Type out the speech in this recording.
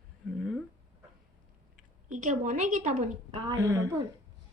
이게 원액이다 보니까 여러분.